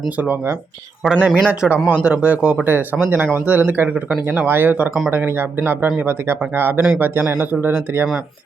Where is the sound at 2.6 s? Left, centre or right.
Right.